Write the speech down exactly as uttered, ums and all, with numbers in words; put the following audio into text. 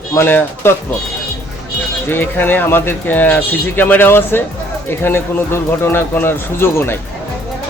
মানে তৎপর যে এখানে আমাদের সিসি ক্যামেরাও আছে, এখানে কোনো দুর্ঘটনার কোনো সুযোগও নাই।